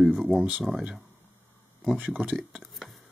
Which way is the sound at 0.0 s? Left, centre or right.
Centre.